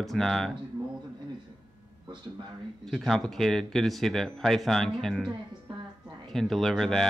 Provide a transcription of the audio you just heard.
It's not too complicated. Good to see that Python can deliver that.